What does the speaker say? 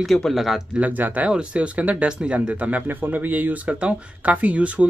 के ऊपर लग जाता है और उससे उसके अंदर डस्ट नहीं जाने देता। मैं अपने फ़ोन में भी ये यूज़ करता हूँ, काफ़ी यूज़फुल।